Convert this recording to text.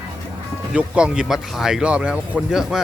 ยกกล้องหยิบมาถ่ายอีกรอบนะครับคนเยอะมาก